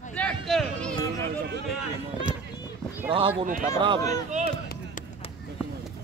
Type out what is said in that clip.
Bravo, Luca, bravo!